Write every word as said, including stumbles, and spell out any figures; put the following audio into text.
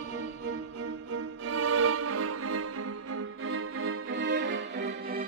(no speech)